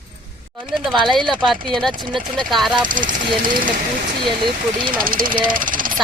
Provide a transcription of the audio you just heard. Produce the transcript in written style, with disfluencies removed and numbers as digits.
வந்து இந்த வலையில பார்த்தீங்கன்னா சின்ன சின்ன காரா பூச்சியல், இந்த பூச்சியல், பொடி நண்டுக.